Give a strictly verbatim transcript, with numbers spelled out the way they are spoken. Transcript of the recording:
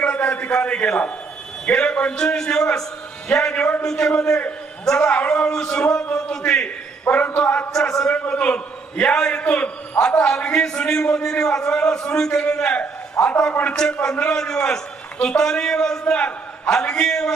त्या ठिकाणी गेला. गेले पंचवीस दिवस या निवडणुकीमध्ये जरा हळूहळू सुरुवात होत होती, परंतु आजच्या सभेमधून या इथून आता हलगी सुनील मोदींनी वाजवायला सुरू केलेलं आहे. आता पुढचे पंधरा दिवस तुतारी वाजणार, हलगी.